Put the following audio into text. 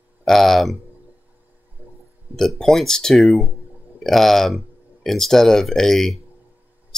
That points to, instead of a